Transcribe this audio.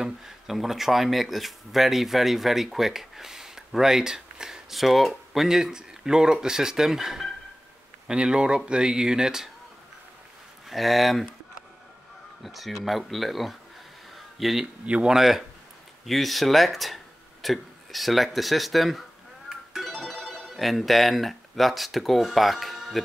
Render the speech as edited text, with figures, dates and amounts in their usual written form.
So I'm going to try and make this very, very, very quick. Right, so when you load up the system, when you load up the unit, let's zoom out a little. You want to use select to select the system, and then that's to go back. The